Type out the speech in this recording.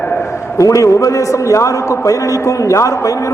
உங்களுடைய உபதேசம் யாருக்கு பயனளிக்கும், யார் பயன்?